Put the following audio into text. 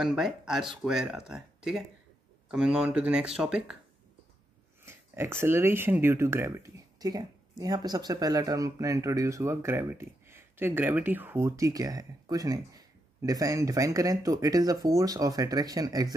1/r² आता है, ठीक है। Coming on to the next topic, acceleration due to gravity, ठीक है। यहाँ पे सबसे पहला टर्म अपना इंट्रोड्यूस हुआ ग्रेविटी। तो ये ग्रेविटी होती क्या है? कुछ नहीं, डिफाइन करें तो it is the force of attraction।